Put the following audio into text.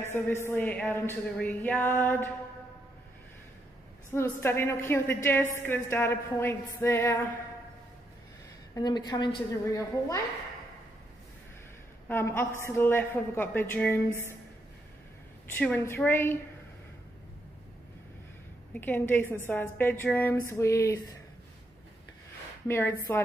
So obviously out onto the rear yard. There's a little study nook here with a desk, there's data points there. And then we come into the rear hallway. Off to the left we've got bedrooms 2 and 3. Again, decent sized bedrooms with mirrored sliding.